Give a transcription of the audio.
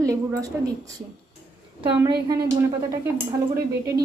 লেবুর রসটা দিচ্ছি। তো আমরা এখানে ধনেপাতাটাকে ভালো করে বেটে নিয়ে।